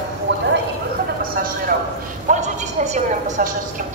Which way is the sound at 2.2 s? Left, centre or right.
Right.